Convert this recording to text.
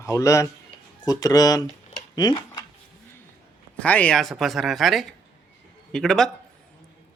हावलन कुत्रन. हं? काय आहे असं पसारा? का रे, इकडं बघ.